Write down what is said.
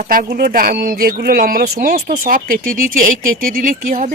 পাতাগুলো যেগুলো লম্বা সমস্ত সব কেটে দিয়েছি। এই কেটে দিলে কি হবে?